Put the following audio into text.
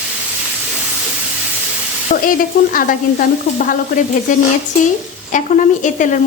তো এই দেখুন, আদা কিন্তু আমি খুব ভালো করে ভেজে নিয়েছি। এখন আমি এই তেলের